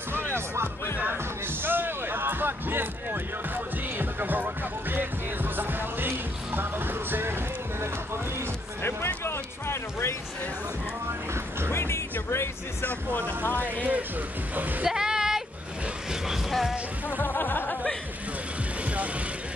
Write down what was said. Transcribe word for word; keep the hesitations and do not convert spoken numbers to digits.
Go that way. Go that way. Go that way. Fuck this point. And we're gonna try to raise this. We need to raise this up on the high end. Say hey! Hey.